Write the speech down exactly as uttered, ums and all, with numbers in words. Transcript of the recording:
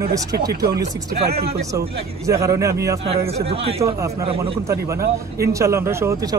Restricted to only sixty five people. So যে কারণে আমি আপনার কাছে দুঃখিত, আপনারা মনে কোনটা নিবা না। ইনশাল্লাহ আমরা সভাপতি।